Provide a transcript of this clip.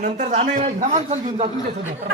नंतर जाणार नाही, ह्या माणसाला घेऊन जा तुमच्या सध्या.